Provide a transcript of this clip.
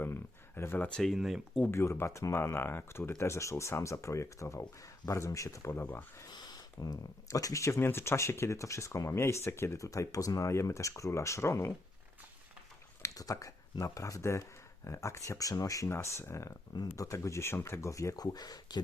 Rewelacyjny ubiór Batmana, który też zresztą sam zaprojektował. Bardzo mi się to podoba. Oczywiście w międzyczasie, kiedy to wszystko ma miejsce, kiedy tutaj poznajemy też króla Szronu, to tak naprawdę akcja przenosi nas do tego X wieku, kiedy